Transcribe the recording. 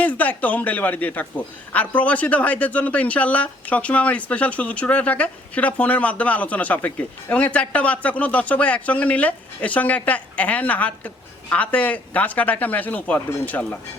নিজ দায়িত্ব home delivery দিয়ে থাকবো। আর প্রবাসীদের ভাইদের জন্য তো ইনশাল্লাহ সবসময় আমার স্পেশাল সুযোগ সুবিধা থাকে, সেটা ফোনের মাধ্যমে আলোচনা সাপেক্ষে। এবং এই চারটা বাচ্চা কোনো দর্শক ভাই একসঙ্গে নিলে এর সঙ্গে একটা হ্যান্ড হাতে ঘাস কাটা একটা মেশিন উপহার দেবো ইনশাল্লাহ।